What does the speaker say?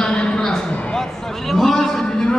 Красного. 20.